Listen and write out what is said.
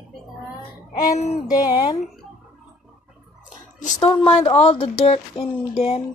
And then just don't mind all the dirt in them.